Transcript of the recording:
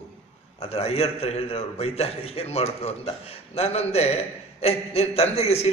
ಆದರೆ ಅಯ್ಯರ್ ಹತ್ರ ಹೇಳಿದ್ರೆ ಅವರು ಬೈತಾರೆ, ಏನು ಮಾಡೋದು ಅಂತ. ನಾನಂದೆ, ನಿನ್ನ ತಂದೆಗೆ.